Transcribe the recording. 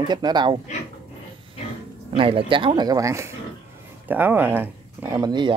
Chết nữa đâu. Cái này là cháo nè các bạn. Cháo à, mẹ mình với vợ.